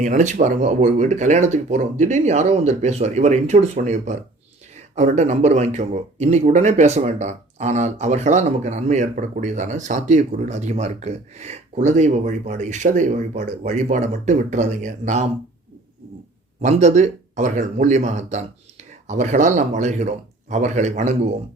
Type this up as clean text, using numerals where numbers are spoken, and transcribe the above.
நீங்கள் நினச்சி பாருங்க, ஒரு வீட்டு கல்யாணத்துக்கு போகிறோம், திடீர்னு யாரோ வந்து பேசுவார், இவரை இன்ட்ரோடியூஸ் பண்ணி வைப்பார், அவர்கிட்ட நம்பர் வாங்கிக்கோங்க. இன்றைக்கி உடனே பேச வேண்டாம், ஆனால் அவர்களால் நமக்கு நன்மை ஏற்படக்கூடியதான சாத்தியக்கூறுகள் அதிகமாக இருக்குது. குலதெய்வ வழிபாடு, இஷ்டதெய்வ வழிபாடை மட்டும் விட்டுறாதீங்க. நாம் வந்தது அவர்கள் மூலியமாகத்தான். அவர்களால் நாம் வளர்கிறோம், அவர்களை வணங்குவோம்.